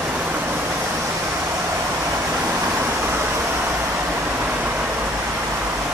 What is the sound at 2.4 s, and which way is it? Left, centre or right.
Vehicle, right.